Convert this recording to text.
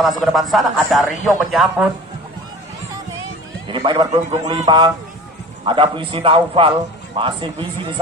Langsung ke depan sana ada Rio menyambut. Ini main berpunggung 5. Ada Visi Naufal, masih Visi di